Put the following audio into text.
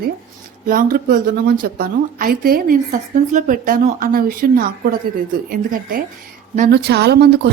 Long trip వెళ్తున్నామని చెప్పాను. అయితే నేను సస్పెన్స్లో పెట్టాను అన్న విషయం నాకు కూడా తెలియదు. ఎందుకంటే నన్ను చాలామంది.